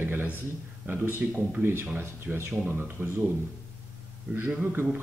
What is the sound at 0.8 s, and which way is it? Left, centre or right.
Speech, right.